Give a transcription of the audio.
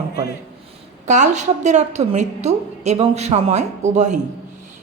করে। কাল শব্দের অর্থ মৃত্যু এবং সময় উভয়ই।